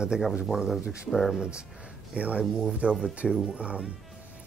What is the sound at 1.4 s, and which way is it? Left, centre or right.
Speech, right.